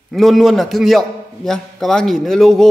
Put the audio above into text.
Luôn luôn là thương hiệu nhá. Các bác nhìn cái logo.